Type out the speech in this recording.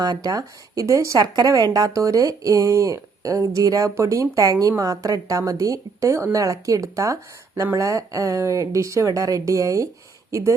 മാറ്റാം. ഇത് ശർക്കര വേണ്ടാത്തവർ ജീരകപ്പൊടിയും തേങ്ങയും മാത്രം ഇട്ടാൽ മതി. ഇട്ട് ഒന്ന് ഇളക്കിയെടുത്താൽ നമ്മളെ ഡിഷ് ഇവിടെ റെഡിയായി. ഇത്.